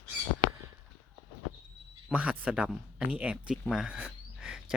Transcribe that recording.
มหัสดำอันนี้แอบจิกมา